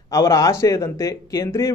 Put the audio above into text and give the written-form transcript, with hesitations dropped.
ಅವರ ಆಶಯದಂತೆ ಕೇಂದ್ರೀಯ.